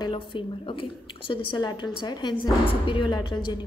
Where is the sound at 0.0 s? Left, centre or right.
Left.